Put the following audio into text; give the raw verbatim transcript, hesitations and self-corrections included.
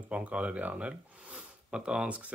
Բան կարելի է անել։ Մտա անցք։